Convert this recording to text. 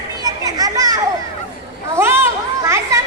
आम्ही येथे आलो आहोत. अहो, काय?